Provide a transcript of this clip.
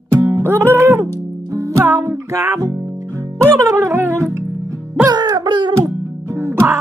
Gobble, gobble.